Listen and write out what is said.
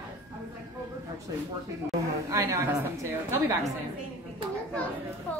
Actually working. I know, I miss them too. They'll be back soon.